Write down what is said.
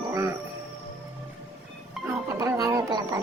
அதுக்கப்புறம் கருவேப்பிலை.